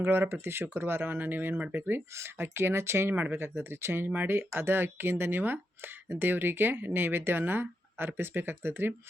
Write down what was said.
ಮಂಗಳವಾರ, ಪ್ರತಿ ಶುಕ್ರವಾರವನ್ನು ನೀವು ಏನು ಮಾಡ್ಬೇಕು ರೀ, ಅಕ್ಕಿಯನ್ನು ಚೇಂಜ್ ಮಾಡ್ಬೇಕಾಗ್ತದೆ ರೀ. ಚೇಂಜ್ ಮಾಡಿ ಅದೇ ಅಕ್ಕಿಯಿಂದ ನೀವು ದೇವರಿಗೆ ನೈವೇದ್ಯವನ್ನು ಅರ್ಪಿಸ್ಬೇಕಾಗ್ತದೆ ರೀ.